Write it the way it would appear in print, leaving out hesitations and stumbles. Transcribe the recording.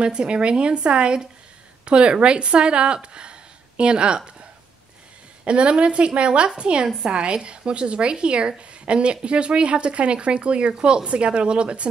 Going to take my right hand side, put it right side up and up. And then I'm going to take my left hand side, which is right here, and here's where you have to kind of crinkle your quilt together a little bit to